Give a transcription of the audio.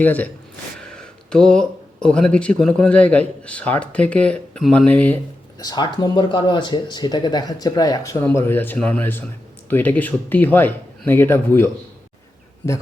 ঠিক আছে? তো ওখানে দেখছি কোনো কোনো জায়গায় 60 থেকে মানে 60 নম্বর কারো আছে, সেটাকে দেখাচ্ছে প্রায় 100 নম্বর হয়ে যাচ্ছে নর্মালাইজেশনে। তো এটা কি সত্যিই হয় নাকি এটা ভুয়ো? দেখো।